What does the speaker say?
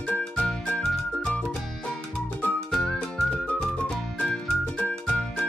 (no speech)